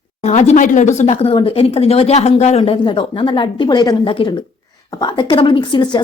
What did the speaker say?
ആദ്യമായിട്ട് ലഡൂസ് ഉണ്ടാക്കുന്നത് കൊണ്ട് എനിക്കതിന്റെ ഒരു അഹങ്കാരം ഉണ്ടായിരുന്നു കേട്ടോ. ഞാൻ നല്ല അടിപൊളിയായിട്ട് അങ്ങ് ഉണ്ടാക്കിയിട്ടുണ്ട്. അപ്പോൾ അതൊക്കെ നമ്മൾ മിക്സിയിൽ.